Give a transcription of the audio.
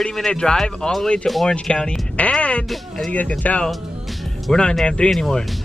30-minute drive all the way to Orange County. And as you guys can tell, we're not in the M3 anymore.